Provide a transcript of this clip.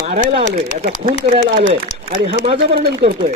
मारायला आलोय, याचा खून करायला आलोय आणि हा माझं वर्णन करतोय.